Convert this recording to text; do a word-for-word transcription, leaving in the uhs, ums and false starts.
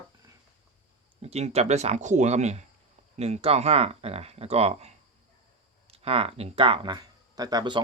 จริงๆจับได้สามคู่นะครับนี่ หนึ่งเก้าห้านะแล้วก็ ห้าหนึ่งเก้านะถ้าจับไปสอง